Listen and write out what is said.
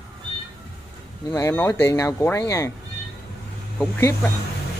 Nhưng mà em nói tiền nào của nấy nha, khủng khiếp á.